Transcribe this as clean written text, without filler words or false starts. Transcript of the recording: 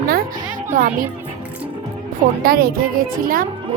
না, তো আমি ফোনটা রেখে গেছিলাম।